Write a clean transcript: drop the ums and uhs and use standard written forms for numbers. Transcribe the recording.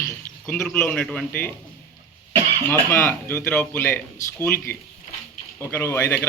కుందుర్పులో ఉన్నటువంటి మహాత్మా జ్యోతిరావు పూలే స్కూల్కి ఒకరు 5 ఎకరాలు.